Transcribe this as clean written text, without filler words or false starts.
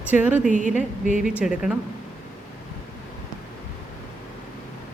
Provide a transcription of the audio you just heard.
ചെറുതീയിൽ വേവിച്ചെടുക്കണം.